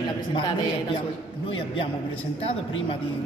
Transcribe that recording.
La presentate da soli? Noi abbiamo presentato prima di